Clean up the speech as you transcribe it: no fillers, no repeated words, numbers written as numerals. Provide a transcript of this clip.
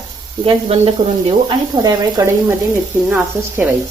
Gas बंद करून देऊ आणि थोड्या वेळ कढईमध्ये मिरचींना असंच ठेवायचं.